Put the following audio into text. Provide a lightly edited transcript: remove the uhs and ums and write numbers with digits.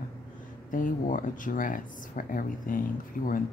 They wore a dress for everything. If you were in